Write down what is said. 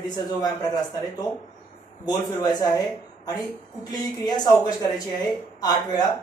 जो व्यायाम प्रकार असणार आहे तो गोल फिरवायचा आहे आणि कुठलीही क्रिया सावकाश करायची आहे 8 वेळा.